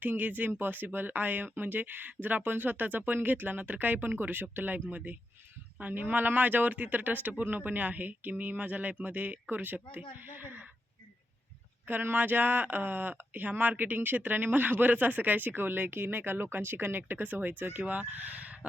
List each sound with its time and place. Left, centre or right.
0.0 s speech: right
11.9 s speech: right